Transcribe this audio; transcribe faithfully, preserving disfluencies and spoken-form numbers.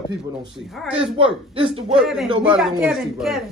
People don't see. Right. This work. This the work Kevin, that nobody don't want to see right Kevin.